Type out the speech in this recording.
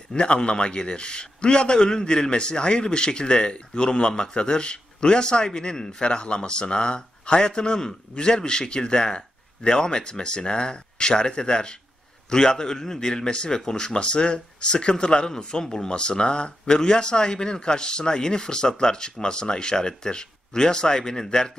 ne anlama gelir? Rüyada ölünün dirilmesi hayırlı bir şekilde yorumlanmaktadır. Rüya sahibinin ferahlamasına, hayatının güzel bir şekilde devam etmesine işaret eder. Rüyada ölünün dirilmesi ve konuşması, sıkıntıların son bulmasına ve rüya sahibinin karşısına yeni fırsatlar çıkmasına işarettir. Rüya sahibinin dertli